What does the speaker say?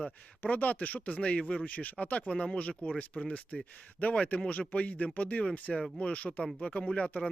Продати, що ти з неї виручиш, а так вона може користь принести. Давайте, може, поїдемо, подивимося, може, що там акумулятора.